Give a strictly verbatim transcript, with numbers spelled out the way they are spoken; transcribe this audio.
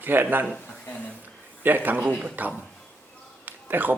แค่นั้น แค่นั้น แยกทางรูปธรรม แต่ของ